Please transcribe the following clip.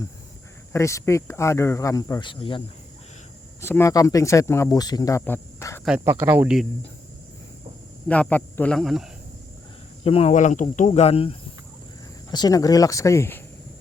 Respect other campers. Ayan. Sa mga camping site, mga bossing, dapat kahit pa crowded, dapat walang ano, yung mga walang tugtugan, kasi nag-relax kayo eh.